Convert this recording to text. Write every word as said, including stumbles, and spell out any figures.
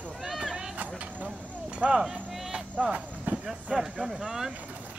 Tom, Tom. Yes, sir. Got time?